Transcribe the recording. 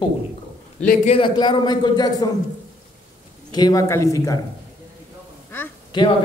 Público. ¿Le queda claro, Michael Jackson? ¿Qué va a calificar? ¿Qué va a